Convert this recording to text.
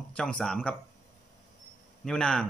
ช่อง 3 ครับ นิ้วนาง